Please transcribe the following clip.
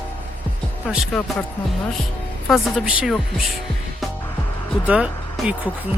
Başka apartmanlar. Fazla da bir şey yokmuş. Bu da ilkokulun.